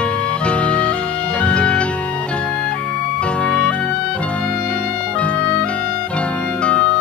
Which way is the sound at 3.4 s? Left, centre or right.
Left.